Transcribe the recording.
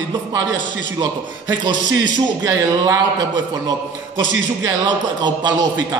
Nofo mālie ʻa Sīsū ʻi loto. He ko Sīsū ʻoku ʻi ai e lao pea mo e fono. Ko Sīsū ʻoku ʻi ai e lau ko ē ʻa e kau palōfita.